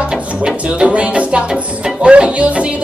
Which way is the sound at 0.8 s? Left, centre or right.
Right.